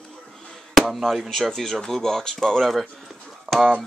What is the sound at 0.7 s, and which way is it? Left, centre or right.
Chop, centre.